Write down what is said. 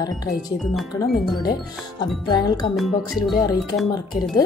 Try ചെയ്ത് നോക്കണം. നിങ്ങളുടെ അഭിപ്രായങ്ങൾ കമൻറ്റ് ബോക്സിലൂടെ അറിയിക്കാൻ മറക്കരുത്.